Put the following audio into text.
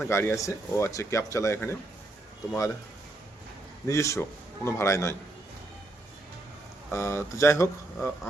গাড়ি আছে, ও আচ্ছা ক্যাব চালায় এখানে, তোমার নিজস্ব, কোনো ভাড়ায় নয়। তো যাই হোক।